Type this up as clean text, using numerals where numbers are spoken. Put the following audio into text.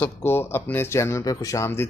सबको अपने चैनल पर खुशामदीद।